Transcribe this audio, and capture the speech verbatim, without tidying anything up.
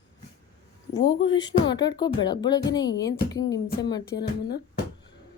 ಹೋಗು ವಿಷ್ಣು, ಆಟಾಡ್ಕೊ. ಬೆಳಗ್ಗೆ ಬೆಳಗ್ಗೆನೆ ಏನು ಹಿಂಗೆ ಹಿಂಸೆ ಮಾಡ್ತೀಯ ನಮ್ಮನ್ನು?